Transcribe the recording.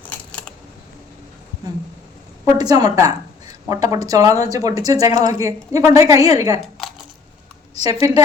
പൊട്ടിച്ചോ മുട്ട? മുട്ട പൊട്ടിച്ചോളാന്ന് വെച്ച് പൊട്ടിച്ച് വെച്ചേക്കണ നോക്കിയേ. ഇനി കൊണ്ടുപോയി കൈ കഴുകാൻ. ഷെഫിന്റെ.